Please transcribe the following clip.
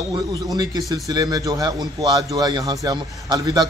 उन्हीं के सिलसिले में जो है उनको आज जो है यहाँ से हम अलविदा।